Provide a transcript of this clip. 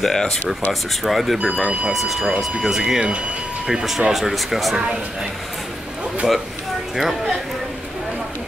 To ask for a plastic straw. I did bring my own plastic straws because, again, paper straws are disgusting. But, yeah.